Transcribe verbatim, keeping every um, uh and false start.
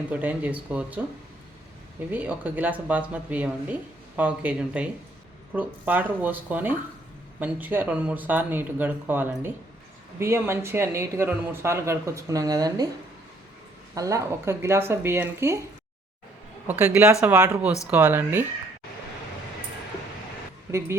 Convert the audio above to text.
తోటైనా చేసుకోవచ్చు. ఇవి ఒక గ్లాసు బాస్మతి బియ్యం అండి, పావు కేజీ ఉంటాయి. ఇప్పుడు వాటర్ పోసుకొని మంచిగా రెండు మూడు సార్లు నీట్గా కడుక్కోవాలండి. బియ్యం మంచిగా నీట్గా రెండు మూడు సార్లు కడుక్కొచ్చుకున్నాం కదండి. అలా ఒక గ్లాసు బియ్యానికి ఒక గ్లాసు వాటర్ పోసుకోవాలండి. ఇప్పుడు బియ్యం.